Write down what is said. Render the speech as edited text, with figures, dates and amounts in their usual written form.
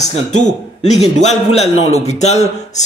Lan tou, li gen dwa l pou l al nan lopital.